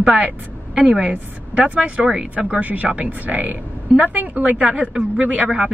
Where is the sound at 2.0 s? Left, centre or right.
Right.